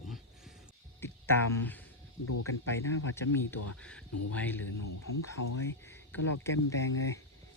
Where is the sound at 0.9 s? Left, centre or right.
Centre.